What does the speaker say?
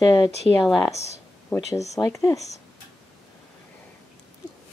The TLS, which is like this.